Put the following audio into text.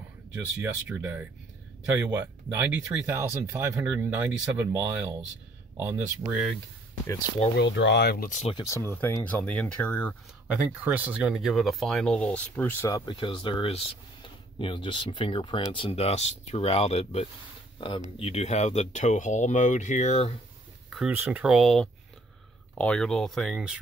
Just yesterday. Tell you what, 93,597 miles on this rig. It's four-wheel drive. Let's look at some of the things on the interior. I think Chris is going to give it a final little spruce up because there is, you know, just some fingerprints and dust throughout it. But you do have the tow haul mode here, cruise control, all your little things.